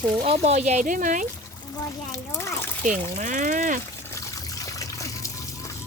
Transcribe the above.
โหเอาบ่อใหญ่ด้วยไหม บ่อใหญ่ด้วย เก่งมาก